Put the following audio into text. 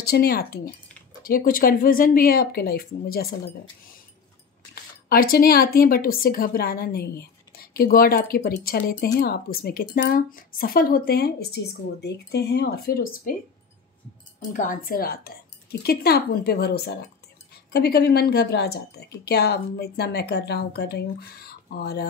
अड़चने आती हैं, ठीक है, कुछ कन्फ्यूज़न भी है आपके लाइफ में, मुझे ऐसा लग रहा है। अड़चने आती हैं बट उससे घबराना नहीं है कि गॉड आपकी परीक्षा लेते हैं, आप उसमें कितना सफल होते हैं इस चीज़ को वो देखते हैं और फिर उस पर उनका आंसर आता है कि कितना आप उन पे भरोसा रखते हो। कभी कभी मन घबरा जाता है कि क्या इतना मैं कर रहा हूँ, कर रही हूँ और।